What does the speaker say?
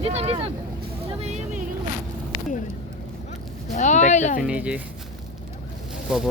দেখতেছেন এই যে কবর।